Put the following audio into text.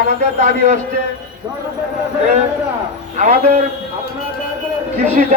আমাদের দাবি হচ্ছে আমাদের কৃষি।